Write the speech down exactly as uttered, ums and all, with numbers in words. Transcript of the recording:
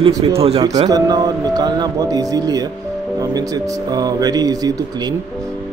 Fit हो जाता है। करना और निकालना बहुत इजीली है, means it's very easy to clean.